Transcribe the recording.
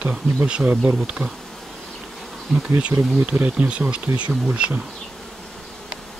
Это небольшая бородка. Но к вечеру будет, вероятнее всего, что еще больше.